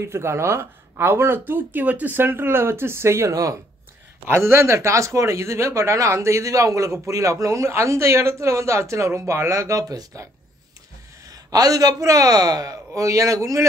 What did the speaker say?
இருக்கானோ அவனை தூக்கி வச்சு சென்டரில் வச்சு செய்யணும். அதுதான் இந்த டாஸ்கோட இதுவே. பட் ஆனால் அந்த இதுவே அவங்களுக்கு புரியல அப்படின்னு உண்மை. அந்த இடத்துல வந்து அர்ச்சனா ரொம்ப அழகாக பேசிட்டாங்க. அதுக்கப்புறம் எனக்கு உண்மையிலே.